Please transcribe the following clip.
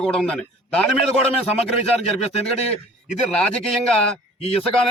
కూడా ఉందని దాని మీద కూడా మేము సమగ్ర విచారణ జరిపిస్తాం. ఎందుకంటే ఇది రాజకీయంగా ఈ ఇసుక.